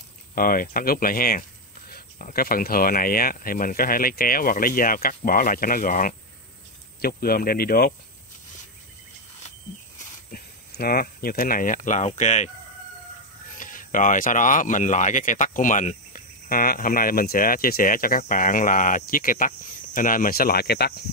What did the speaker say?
Rồi thắt gút lại ha. Cái phần thừa này á, thì mình có thể lấy kéo hoặc lấy dao cắt bỏ lại cho nó gọn. Chút gom đem đi đốt. Nó như thế này á, là ok. Rồi sau đó mình loại cái cây tắc của mình. Hôm nay mình sẽ chia sẻ cho các bạn là chiếc cây tắc, cho nên mình sẽ loại cây tắc.